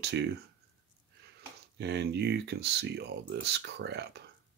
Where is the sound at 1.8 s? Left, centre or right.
Right.